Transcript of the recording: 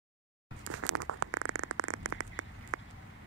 (no speech)